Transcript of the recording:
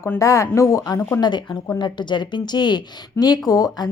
కాకుండా నువ్వు అనుకున్నది అనుకున్నట్టు జరిపించి నీకు.